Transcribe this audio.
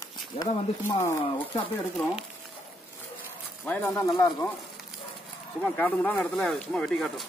இடம் வந்து சும்மா ஒர்க் ஷாப்பே எடுக்கிறோம். வயலாக இருந்தால் நல்லாயிருக்கும். சும்மா காட்டு முடான இடத்துல சும்மா வெட்டி காட்டுறோம்.